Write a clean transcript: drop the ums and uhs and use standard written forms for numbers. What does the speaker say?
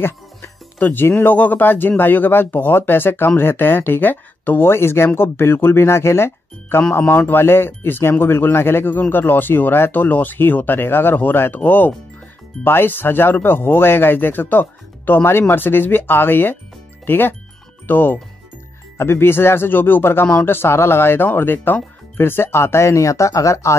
है। तो जिन लोगों के पास, जिन भाइयों के पास बहुत पैसे कम रहते हैं, ठीक है, तो वो इस गेम को बिल्कुल भी ना खेलें। कम अमाउंट वाले इस गेम को बिल्कुल ना खेलें, क्योंकि उनका लॉस ही हो रहा है, तो लॉस ही होता रहेगा अगर हो रहा है तो। ओ 22,000 रुपये हो गए गाइस, देख सकते हो। तो हमारी मर्सिडीज भी आ गई है, ठीक है। तो अभी 20,000 से जो भी ऊपर का अमाउंट है सारा लगा देता हूँ और देखता हूँ फिर से आता है नहीं आता। अगर आ